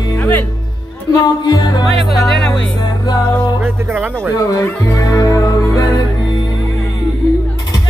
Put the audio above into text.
A ver. No quiero Vaya con Adriana, güey. Encerrado. Güey, estoy grabando, güey. Yo me quiero divertir.